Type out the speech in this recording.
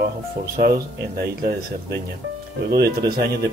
Trabajos forzados en la isla de Cerdeña. Luego de 3 años de